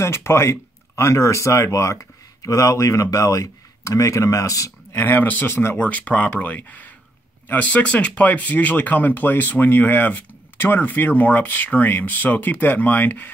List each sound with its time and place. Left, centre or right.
0.0 s speech: left
4.9 s speech: left
5.5 s speech: left
5.8 s speech: left